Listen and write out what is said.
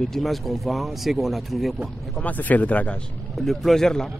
Le dimanche qu'on vend, c'est qu'on a trouvé quoi. Et comment se fait le dragage? Le plongeur là,